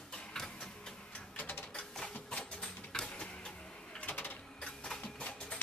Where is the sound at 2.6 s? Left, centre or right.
Centre.